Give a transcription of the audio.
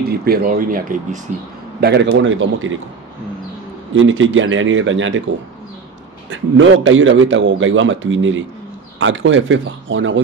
Ndirĩ payroll-inĩ ya KBC, ndakandĩkagwo na gĩthomo kĩrĩkũ? Ĩ nĩ kĩngĩaneanire getha nyandĩkwo? No Ngai ũrĩa wĩtagwo Ngai wa matu-inĩ rĩ, angĩkũhe favor ona.